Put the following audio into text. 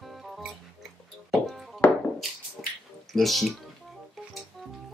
Let's see.